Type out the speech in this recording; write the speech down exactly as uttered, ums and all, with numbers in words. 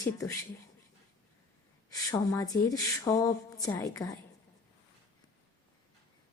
সে সমাজের সব জায়গায়।